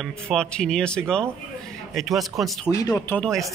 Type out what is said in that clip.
14 years ago. Tú has construido todo.